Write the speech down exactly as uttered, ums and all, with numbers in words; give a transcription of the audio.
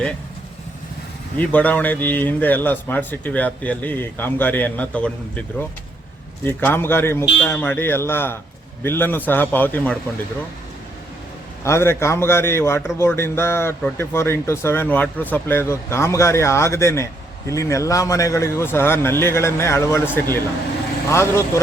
ಈ ಬಡಾವಣೆದು ಈ ಹಿಂದೆ ಎಲ್ಲ ಸ್ಮಾರ್ಟ್ ಸಿಟಿ ವ್ಯಾಪ್ತಿಯಲ್ಲಿ ಈ ಕಾಮಗಾರಿಯನ್ನು ತಗೊಂಡಿದ್ರು. ಈ ಕಾಮಗಾರಿ ಮುಕ್ತಾಯ ಮಾಡಿ ಎಲ್ಲ ಬಿಲ್ಲನ್ನು ಸಹ ಪಾವತಿ ಮಾಡಿಕೊಂಡಿದ್ರು. ಆದರೆ ಕಾಮಗಾರಿ water ಬೋರ್ಡಿಂದ twenty four into seven water ಸಪ್ಲೈದು ಕಾಮಗಾರಿ ಆಗದೇನೆ ಇಲ್ಲಿನ ಎಲ್ಲ ಮನೆಗಳಿಗೂ ಸಹ ನಲ್ಲಿಗಳನ್ನೇ ಅಳವಡಿಸಿರಲಿಲ್ಲ. ಆದರೂ.